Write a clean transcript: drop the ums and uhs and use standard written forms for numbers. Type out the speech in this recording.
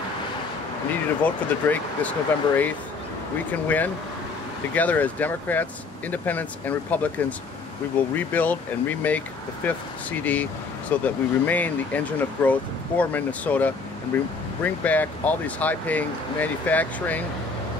I need you to vote for the Drake this November 8th. We can win. Together as Democrats, Independents, and Republicans, we will rebuild and remake the 5th CD so that we remain the engine of growth for Minnesota and we bring back all these high-paying manufacturing,